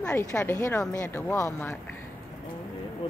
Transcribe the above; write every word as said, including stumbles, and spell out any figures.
Somebody tried to hit on me at the Walmart. Oh, yeah. Well,